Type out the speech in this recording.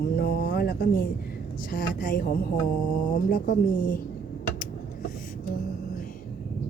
ๆเนาะแล้วก็มีชาไทยหอมๆแล้วก็มี โอ้ย